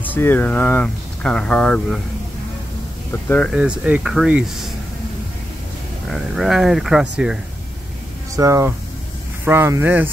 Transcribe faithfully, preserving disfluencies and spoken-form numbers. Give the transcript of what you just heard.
See it or not, it's kind of hard, but, but there is a crease right, right across here. So from this.